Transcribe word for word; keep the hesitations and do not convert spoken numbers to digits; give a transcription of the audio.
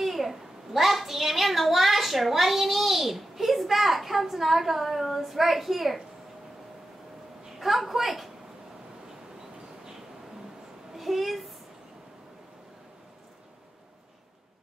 Lefty, I'm in the washer. What do you need? He's back. Captain Argyle is right here. Come quick. He's...